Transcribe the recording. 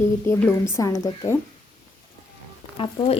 കിട്ടിയ ബ്ലൂംസാണിതൊക്കെ. അപ്പോൾ.